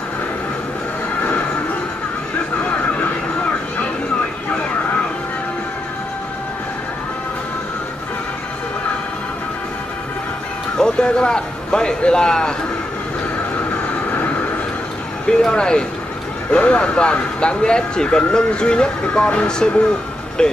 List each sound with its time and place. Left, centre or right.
10.8 s a man's voice: left
15.2 s speech: centre